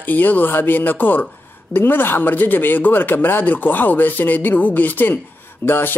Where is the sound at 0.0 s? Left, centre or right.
Left.